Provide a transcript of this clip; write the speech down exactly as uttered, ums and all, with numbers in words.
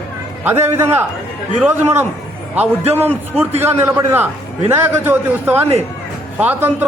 అదేవిధంగా ఈరోజు మనం ఆ ఉద్యమం స్ఫూర్తిగా నిలబడిన వినాయక చవితి ఉత్సవాన్ని స్వాతంత్ర.